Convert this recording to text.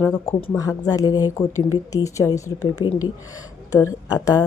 आता खूप महाग झालेली आहे कोथिंबीर, 30-40 रुपये पेंडी. तर आता.